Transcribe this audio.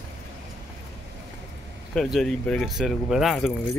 Spiaggia libera che si è recuperato, come vedete.